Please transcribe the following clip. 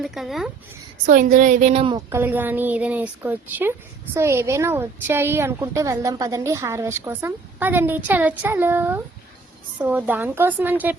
కదా. సో ఇందులో ఏవైనా మొక్కలు కానీ ఏదైనా వేసుకోవచ్చు. సో ఏవైనా వచ్చాయి అనుకుంటే వెళ్దాం పదండి హార్వెస్ట్ కోసం, పదండి, చలో చలో. సో దానికోసం అని చెప్పి.